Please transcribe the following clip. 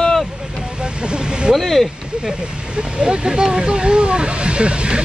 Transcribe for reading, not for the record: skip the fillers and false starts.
ولې؟